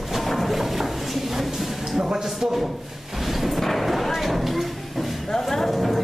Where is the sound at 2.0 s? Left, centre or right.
Right.